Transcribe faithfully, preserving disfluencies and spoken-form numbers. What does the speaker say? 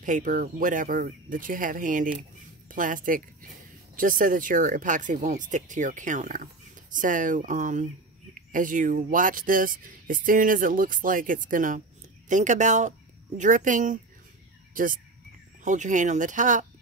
Paper, whatever that you have handy, plastic, just so that your epoxy won't stick to your counter. So um, as you watch this, as soon as it looks like it's gonna think about dripping, just hold your hand on the top.